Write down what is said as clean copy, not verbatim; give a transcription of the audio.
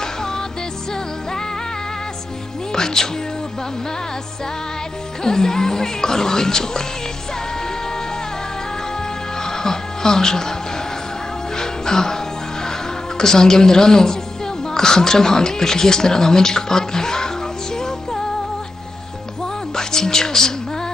Բայց ում, ով կարող է ինձ օգնել։ Հա, Անժելան։ Հա, կզանգեմ նրան ու կխնդրեմ հանդիպել, ես նրան ամեն ինչ կպատմեմ։ Բայց ինչ ասեմ։